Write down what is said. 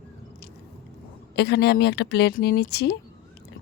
এখানে আমি একটা প্লেট নিয়ে নিচ্ছি।